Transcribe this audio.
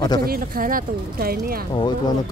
Ada dari negara tuh, udah ini ya. Oh, itu.